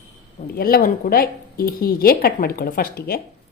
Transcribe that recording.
ನೋಡಿ, ಎಲ್ಲವನ್ನು ಕೂಡ ಹೀಗೆ ಕಟ್ ಮಾಡಿಕೊಳ್ಳು ಫಸ್ಟಿಗೆ.